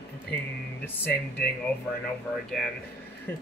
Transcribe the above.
Repeating the same thing over and over again.